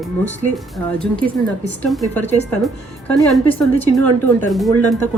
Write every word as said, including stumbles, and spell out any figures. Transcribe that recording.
Mostly జుంకీస్ని నాకు ఇష్టం, prefer చేస్తాను. కానీ అనిపిస్తుంది, చిన్ను అంటూ ఉంటారు గోల్డ్ అంతా.